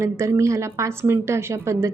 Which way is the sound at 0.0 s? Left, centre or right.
Right.